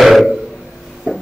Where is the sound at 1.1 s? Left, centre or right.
Centre.